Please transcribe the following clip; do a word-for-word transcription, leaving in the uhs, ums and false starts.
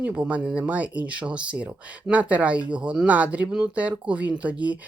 Бо в мене немає іншого сиру. Натираю його на дрібну терку, він тоді